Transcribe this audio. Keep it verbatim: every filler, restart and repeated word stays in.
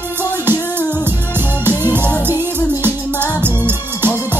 For you, oh baby, you wanna be with me, my boo, all the